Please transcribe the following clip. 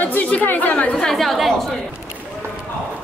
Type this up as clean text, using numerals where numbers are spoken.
继续看一下嘛，去看一下，我带你去。